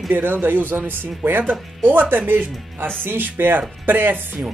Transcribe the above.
Beirando aí os anos 50, ou até mesmo, assim espero, Prefio.